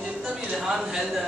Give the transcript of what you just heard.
जितना भी रेहान हेल्थ है।